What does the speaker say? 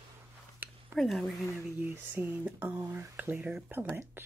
For that, we're going to be using our glitter palette.